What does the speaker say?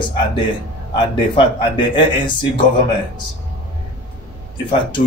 And the ANC government, in fact, to